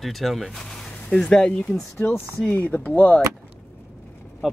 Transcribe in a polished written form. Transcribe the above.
Do tell me. Is that you can still see the blood.